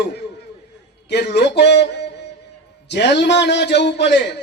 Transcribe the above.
કે લોકો જેલમાં ન જવું પડે.